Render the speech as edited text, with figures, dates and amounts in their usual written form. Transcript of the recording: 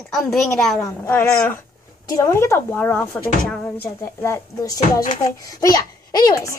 Bring it out on the bus. I know. Dude, I want to get that water off flipping challenge that those two guys were playing. But yeah, anyways.